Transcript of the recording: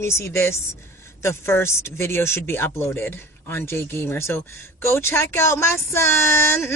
You see this, the first video should be uploaded on JGamer. So go check out my son.